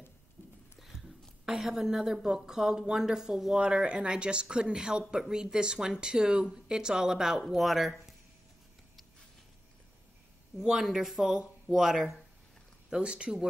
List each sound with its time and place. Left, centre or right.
0.7 s a sound: centre
1.4 s speech: centre
10.6 s speech: centre
12.9 s speech: centre